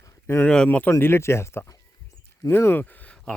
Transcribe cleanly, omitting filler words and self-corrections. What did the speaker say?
నేను మొత్తం డిలీట్ చేసేస్తా. నేను.